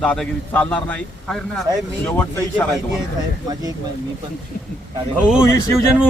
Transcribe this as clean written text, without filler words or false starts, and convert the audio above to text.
दादागिरी चालणार नाही. साहेब, मी हे जे शेवटचा इशारा आहे तुम्हाला. माहिती आहे साहेब, माझी एक मी पण भाऊ, ही शिवजन्म.